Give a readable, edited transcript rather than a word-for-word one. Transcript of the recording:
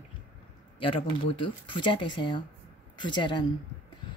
여러분 모두 부자 되세요. 부자란.